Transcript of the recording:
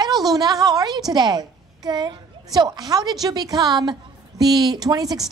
Luna, how are you today? Good. So how did you become the 2016